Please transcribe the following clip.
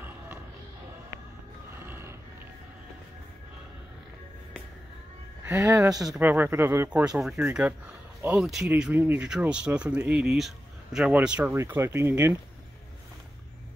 Yeah, that's just about wrap it up. Of course, over here you got all the Teenage Mutant Ninja Turtles stuff from the 80s, which I want to start recollecting again.